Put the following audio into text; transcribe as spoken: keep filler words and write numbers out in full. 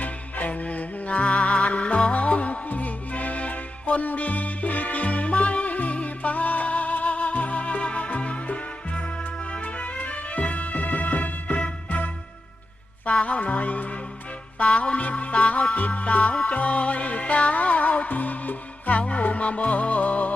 แต่งงานน้องพี่ คนดีพี่จริงไม่ ไป สาวหน่อย สาวนิดสาวจิตสาวจอยสาวจีเขามาบอก